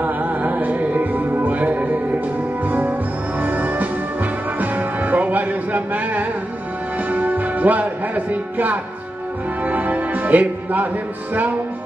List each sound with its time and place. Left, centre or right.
0.0 s music: right